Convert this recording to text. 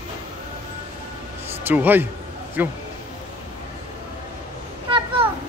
It's too high. Let's go. Apo.